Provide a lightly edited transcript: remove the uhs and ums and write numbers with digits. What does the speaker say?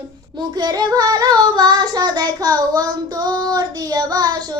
মুখের ভালোবাসা দেখাও, অন্তর দিয়া বাসো।